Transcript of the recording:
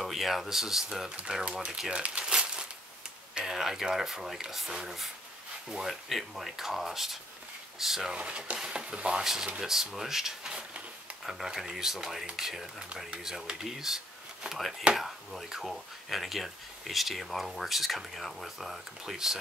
Yeah, this is the better one to get, and I got it for like a third of what it might cost. So the box is a bit smushed. I'm not going to use the lighting kit. I'm going to use LEDs. But yeah, really cool. And again, HDA Modelworx is coming out with a complete set.